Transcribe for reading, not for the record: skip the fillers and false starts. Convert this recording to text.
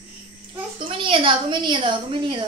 তুমি নিয়ে দাও, তুমি নিয়ে দাও, তুমি নিয়ে দাও।